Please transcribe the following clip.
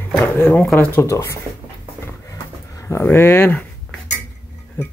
A ver, vamos a cargar estos dos. A ver.